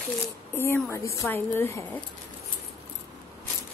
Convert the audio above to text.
तो ये हमारी फाइनल है।